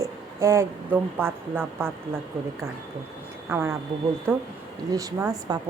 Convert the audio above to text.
একদম পাতলা পাতলা করে কাটবো। আমার আব্বু বলতো ইলিশ মাছ পাপড়।